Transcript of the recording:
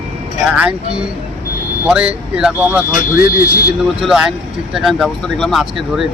আইন কি করে এর আগেও আমরা ধরিয়ে দিয়েছি, কিন্তু হচ্ছিল আইন ঠিকঠাক আইন ব্যবস্থা দেখলাম না, আজকে ধরে।